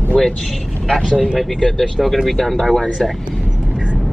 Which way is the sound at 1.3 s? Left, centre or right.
Centre.